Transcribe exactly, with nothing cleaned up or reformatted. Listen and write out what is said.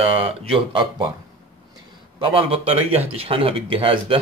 جهد أكبر. طبعا البطارية هتشحنها بالجهاز ده.